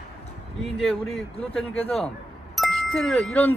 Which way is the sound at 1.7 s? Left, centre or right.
Left.